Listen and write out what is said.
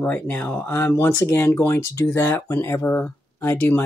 Right now. I'm once again going to do that whenever I do my